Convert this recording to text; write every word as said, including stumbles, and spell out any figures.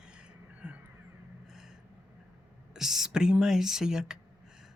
Сприймається як.